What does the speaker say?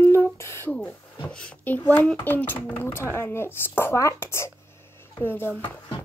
Not sure. It went into water and it's cracked. And